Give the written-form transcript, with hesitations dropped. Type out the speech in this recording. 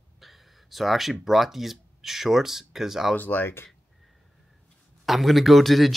So I actually brought these shorts because I was like, I'm gonna go to the